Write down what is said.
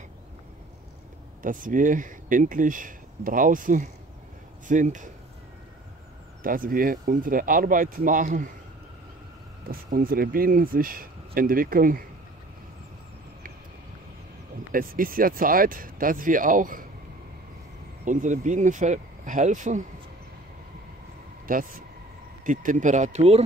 Dass wir endlich draußen sind, dass wir unsere Arbeit machen, dass unsere Bienen sich entwickeln. Und es ist ja Zeit, dass wir auch unsere Bienen helfen, dass die Temperatur